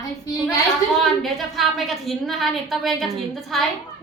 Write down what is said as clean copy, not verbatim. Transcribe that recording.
ให้ฟรี คุณแม่ ไง สาครเดี๋ยวจะพาไปกระถินนะคะเนี่ยตะเวนกระถินจะใช้